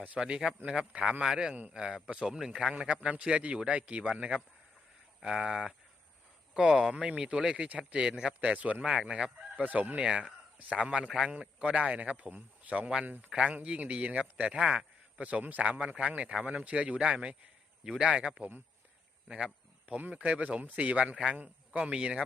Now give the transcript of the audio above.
สวัสดีครับนะครับถามมาเรื่องผสมหนึ่งครั้งนะครับ น้ำเชื้อจะอยู่ได้กี่วันนะครับ ก็ไม่มีตัวเลขที่ชัดเจนนะครับ แต่ส่วนมากนะครับ ผสมเนี่ย3 วันครั้งก็ได้นะครับ ผม2 วันครั้งยิ่งดีนะครับ แต่ถ้าผสม 3 วันครั้งเนี่ยถามว่าน้ำเชื้ออยู่ได้ไหมอยู่ได้ครับผม นะครับ ผมเคยผสม 4 วันครั้งก็มีนะครับ